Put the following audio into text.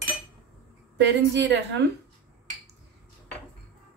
பெருஞ்சீரகம்.